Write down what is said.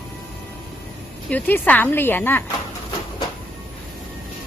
อยู่ที่3 เหรียญอะ